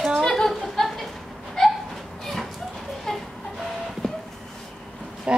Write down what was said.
No.